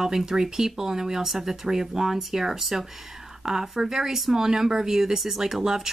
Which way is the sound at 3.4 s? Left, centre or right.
Right.